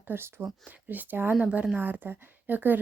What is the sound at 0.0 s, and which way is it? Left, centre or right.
Speech, right.